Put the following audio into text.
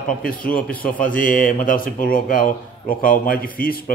Para a pessoa fazer, mandar você para um local mais difícil.